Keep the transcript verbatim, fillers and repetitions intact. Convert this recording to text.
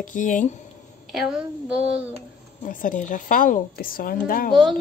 Aqui, hein? É um bolo. A Sarinha já falou, pessoal, um bolo.